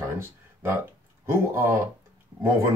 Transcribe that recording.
That who are more vulnerable.